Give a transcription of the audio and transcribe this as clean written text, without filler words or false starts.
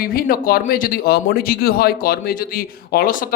বিভিন্ন কর্মে যদি অমনোযোগী হয়, কর্মে যদি অলসতা।